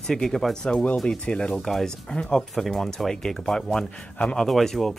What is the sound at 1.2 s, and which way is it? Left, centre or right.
Speech, left.